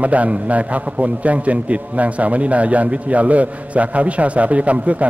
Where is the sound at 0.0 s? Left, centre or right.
Right.